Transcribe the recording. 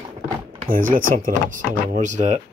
Now he's got something else. Hold on, where's that?